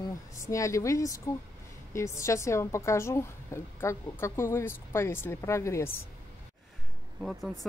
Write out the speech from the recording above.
Сняли вывеску. И сейчас я вам покажу, какую вывеску повесили. Прогресс. Вот он.